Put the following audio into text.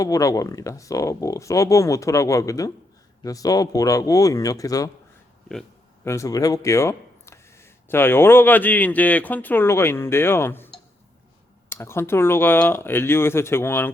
서보라고 합니다. 서보 모터라고 하거든. 그래서 서보라고 입력해서 연습을 해볼게요. 자, 여러 가지 이제 컨트롤러가 있는데요. 컨트롤러가 LEO에서 제공하는.